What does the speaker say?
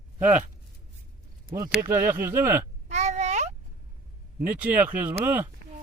He. Bunu tekrar yakıyoruz değil mi? Evet. Niçin yakıyoruz bunu?